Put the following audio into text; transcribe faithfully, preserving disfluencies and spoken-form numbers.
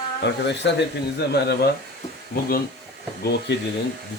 Arkadaşlar, hepinize merhaba. Bugün GoKedi'nin.